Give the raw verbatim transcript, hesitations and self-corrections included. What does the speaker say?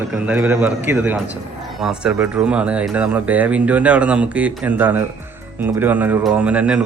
നിൽക്കുന്നത്. എന്തായാലും ഇവരെ വർക്ക് ചെയ്തത് കാണിച്ചത് മാസ്റ്റർ ബെഡ്റൂമാണ്. അതിന്റെ നമ്മുടെ ബേ വിൻഡോന്റെ അവിടെ നമുക്ക് എന്താണ് ഇവർ പറഞ്ഞൊരു റോമൻ തന്നെ.